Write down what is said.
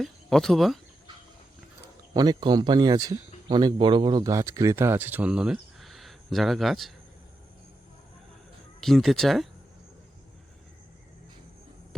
অথবা অনেক কোম্পানি আছে, অনেক বড় বড় গাছ ক্রেতা আছে চন্দনের, যারা গাছ কিনতে চায়।